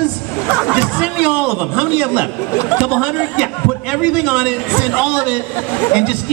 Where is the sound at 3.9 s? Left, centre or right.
Right.